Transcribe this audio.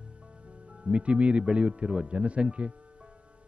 ಮಿತಿಮೀರಿ ಬೆಳೆಯುತ್ತಿರುವ ಜನಸಂಖ್ಯೆ.